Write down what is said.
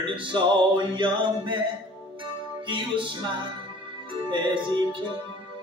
And saw a young man, he was smiling as he came.